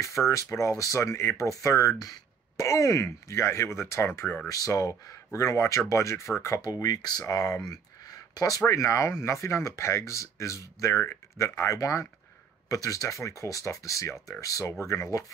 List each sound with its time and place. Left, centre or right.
0.3 s speech: left
4.5 s speech: left
6.6 s speech: left